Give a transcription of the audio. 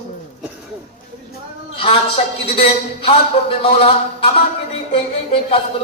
হাত সাক্ষী দিবে, হাত বলবে, মাওলা আমাকে দিয়ে এই এই এই কাজগুলো।